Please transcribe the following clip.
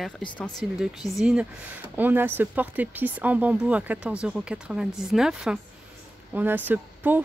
Ustensiles de cuisine. On a ce porte-épices en bambou à 14,99 €. On a ce pot.